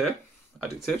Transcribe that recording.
Adjektiv.